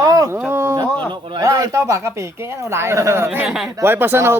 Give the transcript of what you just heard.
Oh. Ito, baka peke, ano, lain. Way pa sana.